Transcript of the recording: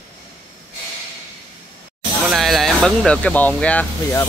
Bữa nay là em bứng được cái bồn ra, bây giờ.